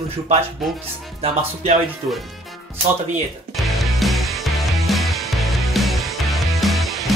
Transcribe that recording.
No Chupate Books da Marsupial Editora. Solta a vinheta.